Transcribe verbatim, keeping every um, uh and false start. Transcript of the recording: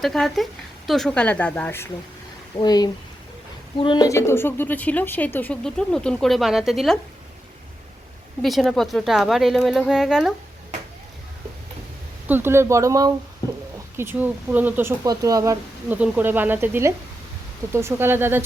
খাওয়াতে তোষকালা দাদা আসলো। ওই পুরনো যে তোষক দুটো ছিল সেই তোষক দুটো নতুন করে বানাতে দিলাম। বিছানাপত্রটা আবার এলোমেলো হয়ে গেল। তুলতুলের বড় মাও কিছু পুরনো তোষকপত্র আবার নতুন করে বানাতে দিলেন। তো তোষকালা দাদা।